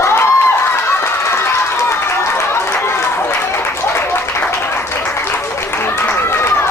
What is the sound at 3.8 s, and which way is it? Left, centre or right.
Applause, left.